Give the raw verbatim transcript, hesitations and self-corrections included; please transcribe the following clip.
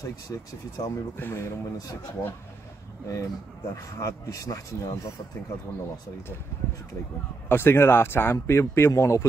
Take six if you tell me we're coming here and winning six one. Um, then I'd be snatching your hands off. I think I'd won the lottery, but it was a great win. I was thinking at half time, being, being one up.